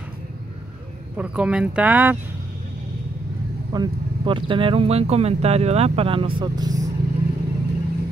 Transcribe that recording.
Por comentar, por tener un buen comentario, ¿verdad? Para nosotros.